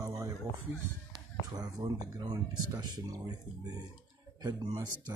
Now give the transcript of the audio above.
Bulawayo office to have on the ground discussion with the headmaster.